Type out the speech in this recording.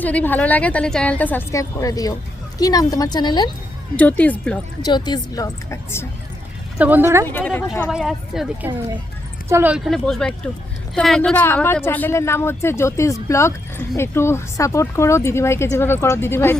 যদি ভালো লাগে তাহলে চ্যানেলটা সাবস্ক্রাইব করে দিও। কি নাম তোমার চ্যানেলের? জ্যোতিষ ব্লগ। জ্যোতিষ ব্লগ, আচ্ছা। তো বন্ধুরা এই দেখো সবাই আসছে ওদিকে। চলো ওইখানে বসবো একটু। তো হ্যাঁ, একটু বন্ধুরা, আমার ছাওয়াতে বসি। চ্যানেলের নাম হচ্ছে জ্যোতিষ ব্লগ, একটু সাপোর্ট করো দিদিভাইকে, যেভাবে করো দিদিভাই।